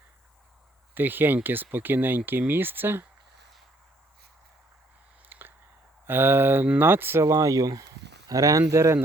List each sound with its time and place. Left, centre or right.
0.9 s speech: right
5.3 s a sound: right
6.1 s speech: right